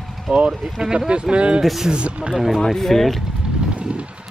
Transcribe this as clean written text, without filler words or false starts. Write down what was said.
और 31 में This is, I mean, my field.